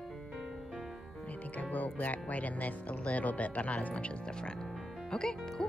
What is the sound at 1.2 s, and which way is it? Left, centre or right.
Music, left.